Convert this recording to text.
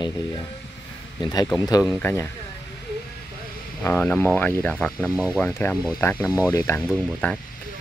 Thì nhìn thấy cũng thương cả nhà. Nam mô A Di Đà Phật, Nam mô Quan Thế Âm Bồ Tát, Nam mô Địa Tạng Vương Bồ Tát.